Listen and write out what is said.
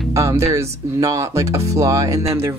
There is not like a flaw in them. They're